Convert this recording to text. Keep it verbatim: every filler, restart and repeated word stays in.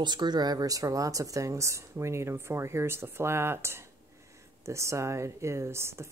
Screwdrivers for lots of things we need them for. Here's the flat. This side is the